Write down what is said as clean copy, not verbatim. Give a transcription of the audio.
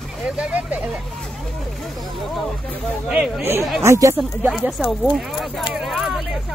Ay, ya se ahogó.